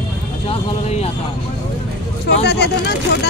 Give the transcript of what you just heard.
50 वाला नहीं आता है। छोटा दे दो ना, छोटा।